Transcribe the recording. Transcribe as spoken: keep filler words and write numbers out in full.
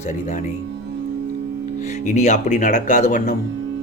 சரிதானே? இனி அப்படி நடக்காத வண்ணம்.